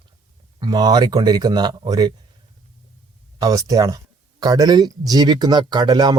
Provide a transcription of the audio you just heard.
മാറിക്കൊണ്ടിരിക്കുന്ന ഒരു അവസ്ഥയാണ്. കടലിൽ ജീവിക്കുന്ന കടലാമ.